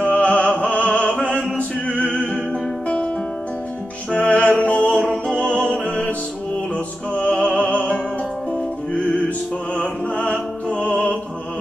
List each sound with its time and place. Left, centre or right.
0.0 s music: left
1.2 s chant: left
2.0 s music: centre
4.1 s music: left